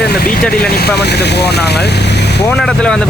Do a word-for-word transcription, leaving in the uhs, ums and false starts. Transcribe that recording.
இந்த பீச் அடியில் நிற்போம்ன்ட்டு போவோம் நாங்கள். போன இடத்துல வந்து.